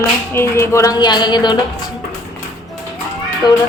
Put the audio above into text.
এই যে গৌরাঙ্গি আগে আগে দৌড়াচ্ছে।